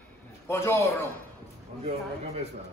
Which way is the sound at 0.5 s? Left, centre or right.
Centre.